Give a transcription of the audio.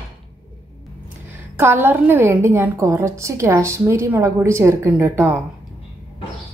കളറിന് വേണ്ടി ഞാൻ കുറച്ച് കാശ്മീരി മുളക് പൊടി ചേർക്കുന്നുണ്ട് കേട്ടോ.